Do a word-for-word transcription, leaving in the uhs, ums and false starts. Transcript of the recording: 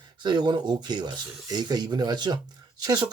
그래서 요거는 오케이 왔어요. A가 이분의 왔죠? 최소.